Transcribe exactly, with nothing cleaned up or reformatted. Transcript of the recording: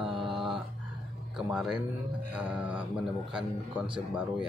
Uh, kemarin uh, menemukan konsep baru ya.